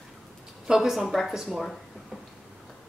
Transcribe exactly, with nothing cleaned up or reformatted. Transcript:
Focus on breakfast more.